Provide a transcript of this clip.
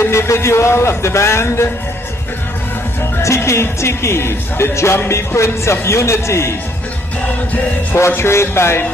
Individual of the band, Tiki Tiki, the Jumbie Prince of Unity, portrayed by